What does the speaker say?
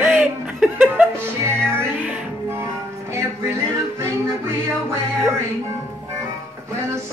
Sharing every little thing that we are wearing.